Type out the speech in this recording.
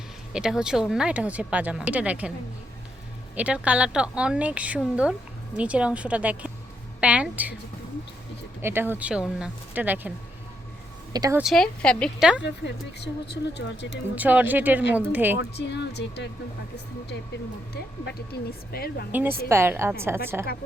এটা হচ্ছে ওড়না, এটা হচ্ছে পাজামা। এটা দেখেন, এটার কালারটা অনেক সুন্দর। নিচের অংশটা দেখেন, প্যান্ট, এটা হচ্ছে ওড়না। এটা দেখেন, এটা হচ্ছে ফ্যাব্রিকটা ফেব্রিক্সটা হচ্ছে জর্জেটের মধ্যে। জর্জেটের মধ্যে। অরিজিনাল যেটা একদম পাকিস্তানি টাইপের মধ্যে, বাট এটি ইন্সপায়ার। ইন্সপায়ার, আচ্ছা।